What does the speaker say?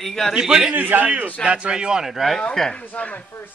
You got it. He put it in his queue. That's what you wanted, right? Okay. No, he was on my first.